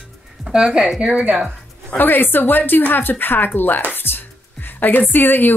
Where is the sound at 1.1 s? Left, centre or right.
Right.